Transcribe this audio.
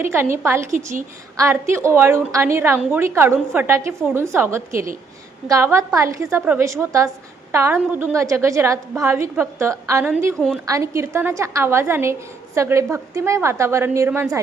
नागरिकांनी पालखीची आरती ओवाळून आणि रांगोळी काढून फटाके फोडून स्वागत केले. गावात पालखीचा प्रवेश होताच टाळ मृदुंगाच्या गजरात भाविक भक्त आनंदी होऊन आणि कीर्तनाच्या आवाजाने सगळे भक्तिमय वातावरण निर्माण झाले.